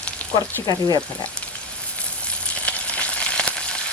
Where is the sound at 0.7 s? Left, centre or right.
Left.